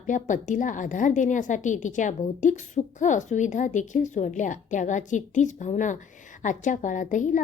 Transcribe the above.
आपल्या पतीला आधार देण्यासाठी तिच्या भौतिक सुख सुविधा देखील सोडल्या. त्यागाची तीच भावना आजच्या काळातही.